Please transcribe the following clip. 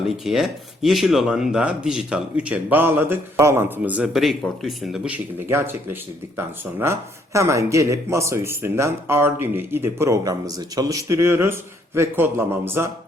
2'ye, yeşil olanı da dijital 3'e bağladık. Bağlantımızı breadboard üstünde bu şekilde gerçekleştirdikten sonra hemen gelip masa üstünden Arduino IDE programımızı çalıştırıyoruz ve kodlamamıza